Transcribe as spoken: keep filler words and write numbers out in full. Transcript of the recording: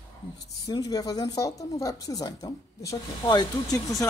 Se não estiver fazendo falta, não vai precisar. Então, deixa quieto. Ó, e tudo tinha que funcionar.